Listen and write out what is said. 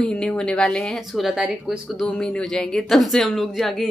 महीने होने वाले हैं, 16 तारीख को इसको 2 महीने हो जाएंगे, तब से हम लोग जागे।